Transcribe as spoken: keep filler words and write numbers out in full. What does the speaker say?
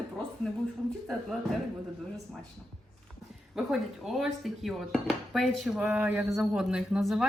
Просто не будуть хрумтіти, але теж буде дуже смачно. Виходять ось такі от печива, як завгодно їх називати.